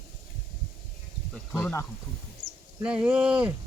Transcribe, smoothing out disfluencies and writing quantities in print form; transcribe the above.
થોડું નાખો, થોડું થોડું. લે એ.